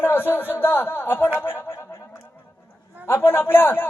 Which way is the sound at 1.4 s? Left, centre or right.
Left.